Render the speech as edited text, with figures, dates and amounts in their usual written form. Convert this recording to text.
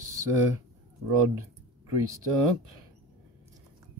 Rod greased up.